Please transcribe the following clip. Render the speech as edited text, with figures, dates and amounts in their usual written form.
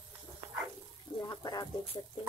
यहाँ पर आप देख सकते हैं।